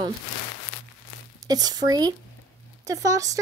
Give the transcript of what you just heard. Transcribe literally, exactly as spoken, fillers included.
It's free to foster.